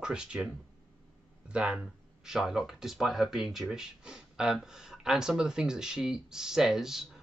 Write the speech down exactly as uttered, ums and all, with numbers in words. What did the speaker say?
Christian than Shylock, despite her being Jewish. Um, and some of the things that she says.